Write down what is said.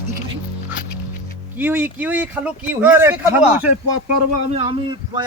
কি হই খালু, কি হইছে খালু? আরে খালু, সেই পথ পারবো আমি।